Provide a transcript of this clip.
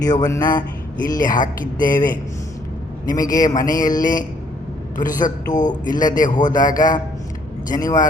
ವಿಡಿಯೋವನ್ನು ಇಲ್ಲಿ ಹಾಕಿದ್ದೇವೆ. ನಿಮಗೆ ಮನೆಯಲ್ಲಿ ಪುರುಸೊತ್ತು ಇಲ್ಲದೆ ಹೋದಾಗ ಜನಿವಾರ.